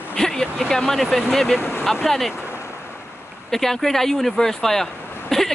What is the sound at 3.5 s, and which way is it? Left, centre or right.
Speech, centre.